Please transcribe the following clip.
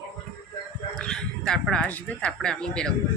তারপর আসবে, তারপরে আমি বেরোবো।